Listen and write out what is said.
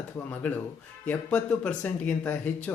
ಅಥವಾ ಮಗಳು 70%ಗಿಂತ ಹೆಚ್ಚು.